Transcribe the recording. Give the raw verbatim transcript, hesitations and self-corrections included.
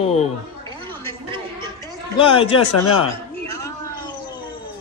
Gledaj gdje sam ja.